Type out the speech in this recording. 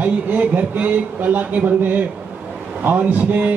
एक घर के एक पल्ला के बंदे हैं और इसलिए।